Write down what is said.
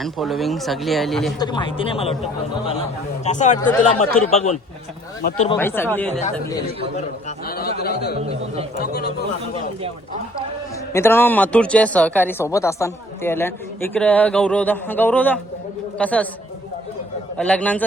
Following सगळी आलेली आहे. तरी माहिती नाही मला वाटतं लोकांना. कसं वाटतं तुला मथुर बघून? मथुर बघून भाई, सगळी आली, सगळी आली. मित्रांनो, मथुरचे सहकारी सोबत असताना ते आले. इकडं गौरवदा, गौरवदा, कसंच लग्नांचं.